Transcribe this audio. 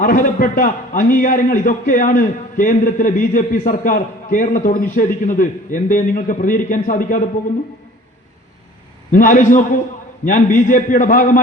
അർഹതപ്പെട്ട അംഗീകാരങ്ങൾ, ഇതൊക്കെയാണ് കേന്ദ്രത്തിലെ BJP സർക്കാർ കേരളത്തോട് നിഷേധിക്കുന്നത്. എന്തേ നിങ്ങൾക്ക് പ്രതികരിക്കാൻ സാധിക്കാതെ പോകുന്നു? നിങ്ങൾ ആലോചിച്ച് നോക്കൂ. ഞാൻ BJPയുടെ ഭാഗമായി.